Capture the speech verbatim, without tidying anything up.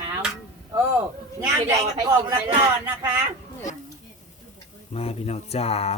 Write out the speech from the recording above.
โอ้ยามใดก็กองละก่อนนะคะ มาพี่น้องจ๋า